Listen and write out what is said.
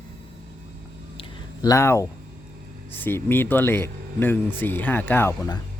ลาวสิมีตัวเลข 1459 พุ้นนะ